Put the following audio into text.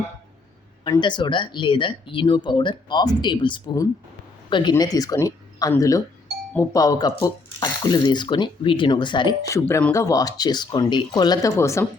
వంట సోడా లేదా Eno powder half table spoon. ఒక గిన్నె తీసుకొని అందులో 3/4 కప్పు అటుకులు వేసుకొని వీటిని ఒకసారి శుభ్రంగా వాష్ చేసుకోండి. కొలత కోసం.